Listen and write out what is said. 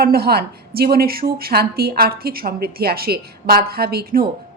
হন, জীবনে সুখ, শান্তি, আর্থিক সমৃদ্ধি আসে, বাধা বিঘ্ন।